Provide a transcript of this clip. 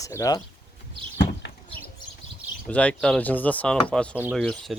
Mesela. Özellikle aracınızda sunroof varsa onu da göstereyim.